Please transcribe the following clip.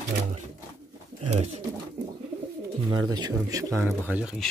Var. Evet. Bunlar da Çorum çıplağına bakacak.